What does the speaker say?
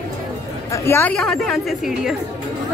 यार यहाँ ध्यान से सीढ़ी है।